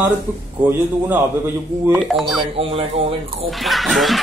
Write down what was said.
Arep goyo tukune HP kaya kuwe, ongleng ongleng ongleng kopek.